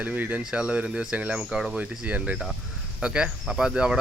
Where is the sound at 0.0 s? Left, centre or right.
Right.